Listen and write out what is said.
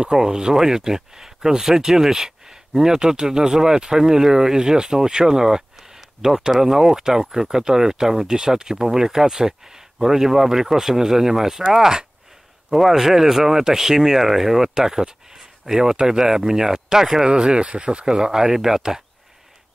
Звонит мне: Константиныч, меня тут называют фамилию известного ученого, доктора наук, там, который там десятки публикаций, вроде бы абрикосами занимается. А, у вас Железовым это химеры. Вот так вот. Я вот тогда меня так разозлился, что сказал: а, ребята,